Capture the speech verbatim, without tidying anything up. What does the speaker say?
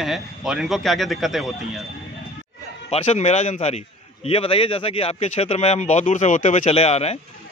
हैं और इनको क्या क्या दिक्कतें होती हैं। पार्षद मेराज अंसारी, ये बताइए, जैसा कि आपके क्षेत्र में हम बहुत दूर से होते हुए चले आ रहे हैं।